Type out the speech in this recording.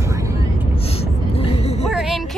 We're in.